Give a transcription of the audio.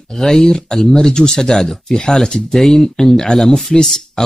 غير المرجو سداده في حالة الدين على مفلس.